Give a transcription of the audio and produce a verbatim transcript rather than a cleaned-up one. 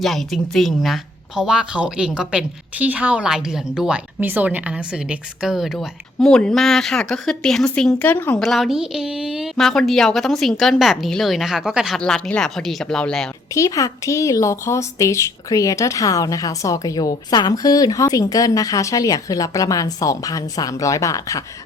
ใหญ่จริง ๆ นะ เพราะว่าเขาเองก็เป็นที่เช่ารายเดือนด้วย มีโซนเนี่ยอ่านหนังสือเด็กสเกอร์ด้วย หมุนมาค่ะก็คือเตียงซิงเกิลของเรานี่เอง มาคนเดียวก็ต้องซิงเกิลแบบนี้เลยนะคะ ก็กระทัดรัดนี่แหละพอดีกับเราแล้ว ที่พักที่ Local Stitch Creator Town นะคะซอกโยสามคืนห้องซิงเกิลนะคะ เฉลี่ยคืนละประมาณ สองพันสามร้อย บาทค่ะ